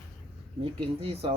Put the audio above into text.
มีกิ่งที่สอง